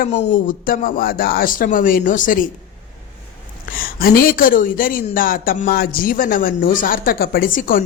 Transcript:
ಆಶ್ರಮವು ಉತ್ತಮವಾದ ಆಶ್ರಮವೇನೋ ಸರಿ. ಅನೇಕರು ಇದರಿಂದ ತಮ್ಮ ಜೀವನವನ್ನು ಸಾರ್ಥಕಪಡಿಸಿಕೊಂಡಿದ್ದಾರೆ.